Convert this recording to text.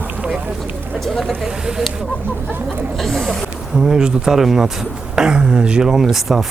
No już dotarłem nad zielony staw.